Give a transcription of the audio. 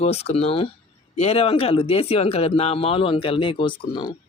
కోసుకుందాం. ఏరే వంకాయలు, దేశీ వంకాయలు కాదు, నా మామూలు వంకాయలనే కోసుకుందాం.